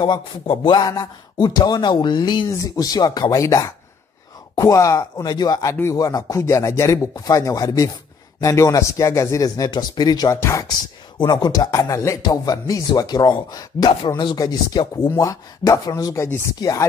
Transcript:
Wakfu kwa Bwana, utaona ulinzi usio wa kawaida. Kuwa unajua adui huwa anakuja anajaribu kufanya uharibifu, na ndio unasikiaga zile zinaitwa spiritual attacks. Unakuta analeta uvamizi wa kiroho. Ghafla unaweza ukajisikia kuumwa, ghafla unaweza ukajisikia hali.